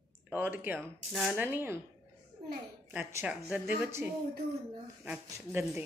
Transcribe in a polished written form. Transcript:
और क्या, नहाना नहीं है? नहीं। अच्छा, गंदे बच्चे। मुंह धोना। अच्छा, गंदे।